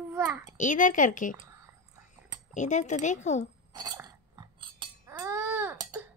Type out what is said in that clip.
इधर करके, इधर तो देखो।